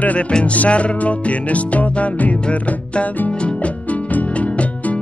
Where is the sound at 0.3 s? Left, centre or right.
Left.